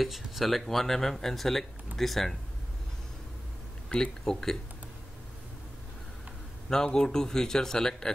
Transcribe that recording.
Select 1 mm and select this end. Click OK. Now go to feature, select.